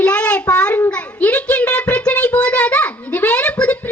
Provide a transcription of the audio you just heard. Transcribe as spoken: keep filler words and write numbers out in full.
நிலையை பாருங்கள். இருக்கின்ற பிரச்சனை போதாதா? இது வேறு புது.